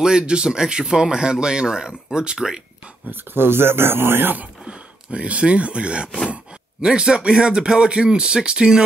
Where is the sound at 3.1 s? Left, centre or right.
Right.